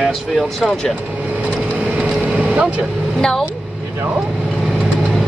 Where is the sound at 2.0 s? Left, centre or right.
Right.